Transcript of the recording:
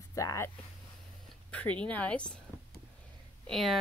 That. Pretty nice. And